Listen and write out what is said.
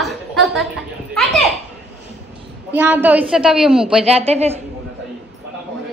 यहाँ तो इससे तब ये मुंह पर जाते फिर।